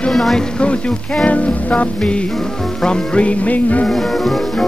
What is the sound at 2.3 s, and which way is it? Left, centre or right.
Music, centre.